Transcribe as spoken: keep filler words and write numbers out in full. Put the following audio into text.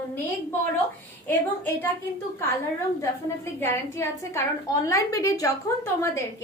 অনেক বড় এবং এটা কিন্তু কালার রং ডেফিনেটলি গ্যারান্টি আছে, কারণ অনলাইন বিডি যখন তোমাদেরকে।